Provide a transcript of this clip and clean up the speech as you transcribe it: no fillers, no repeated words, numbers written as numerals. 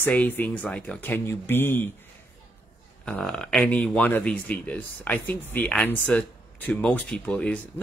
Say things like, can you be any one of these leaders? I think the answer to most people is